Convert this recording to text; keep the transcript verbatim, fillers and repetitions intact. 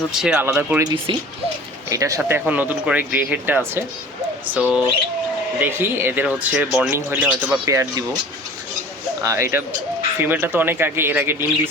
হচ্ছে আলাদা করে দিছি, এটার সাথে এখন নতুন করে গ্রে হেডটা আছে। সো দেখি এদের হচ্ছে বন্ডিং হলে হয়তো বা পেয়ার দিব। আর এটা ফিমেলটা তো অনেক আগে, এর আগে ডিম দিছে।